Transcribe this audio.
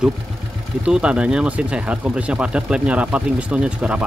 Hidup, itu tandanya mesin sehat, kompresinya padat, klepnya rapat, ring pistonnya juga rapat.